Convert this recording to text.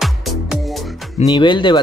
Nivel de